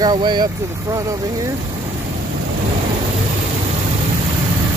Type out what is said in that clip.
Our way up to the front over here.